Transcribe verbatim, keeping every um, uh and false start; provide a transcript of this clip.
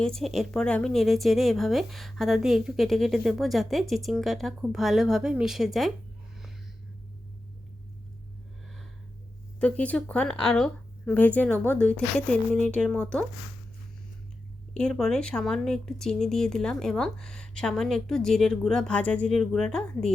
গিয়েছে। এরপরে আমি নেড়ে চেড়ে এভাবে হাতা দিয়ে একটু কেটে কেটে দেবো যাতে চিচিঙ্গাটা খুব ভালোভাবে মিশে যায়। তো কিছুক্ষণ আরও ভেজে নেবো দুই থেকে তিন মিনিটের মতো। এরপরে সামান্য একটু চিনি দিয়ে দিলাম এবং সামান্য একটু জিরের গুঁড়া, ভাজা জিরের গুঁড়াটা দিয়ে।